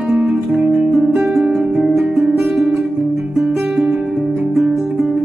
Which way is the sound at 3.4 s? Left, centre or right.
Centre.